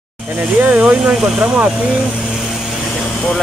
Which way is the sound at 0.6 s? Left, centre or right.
Right.